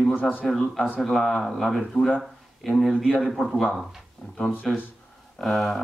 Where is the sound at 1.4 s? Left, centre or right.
Centre.